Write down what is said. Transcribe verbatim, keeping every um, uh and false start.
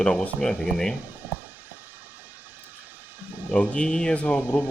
라고 쓰면 되겠네요. 여기에서 물어보.